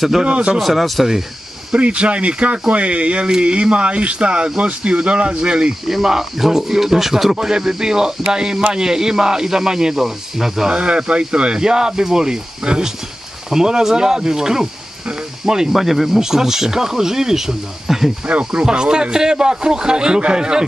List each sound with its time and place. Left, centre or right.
0.2 s a man's voice: right
0.6 s speech: centre
1.7 s a man's voice: right
5.9 s speech: centre
10.7 s a man's voice: right
18.2 s a man's voice: right